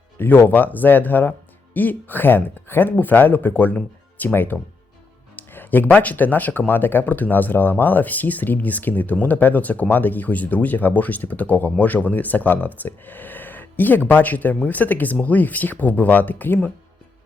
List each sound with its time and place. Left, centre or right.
0.2 s speech: left